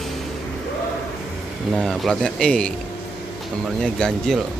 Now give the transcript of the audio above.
Nah, platnya E, nomornya ganjil.